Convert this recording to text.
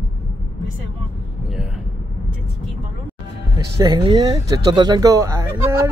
Yeah. Xe li, chỉ cho tao sang câu I love.